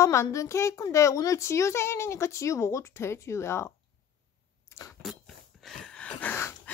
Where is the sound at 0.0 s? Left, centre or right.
Left.